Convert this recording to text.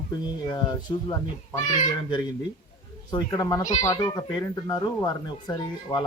షూస్లు అన్ని పంపిణీ చేయడం జరిగింది. సో ఇక్కడ మనతో పాటు ఒక పేరెంట్ ఉన్నారు. వారిని ఒకసారి వాళ్ళ